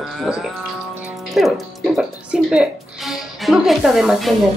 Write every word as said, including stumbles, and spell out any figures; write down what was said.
no sé qué. Pero bueno, no importa, siempre, nunca está de más tener.